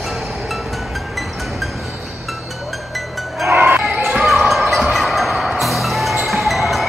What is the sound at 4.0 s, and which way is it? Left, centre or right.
Basketball bounce, centre.